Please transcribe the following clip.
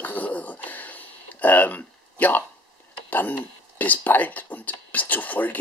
Ja, dann bis bald und bis zur Folge.